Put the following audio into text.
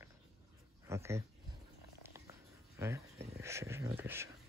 Okay. Alright, and your scissor, just.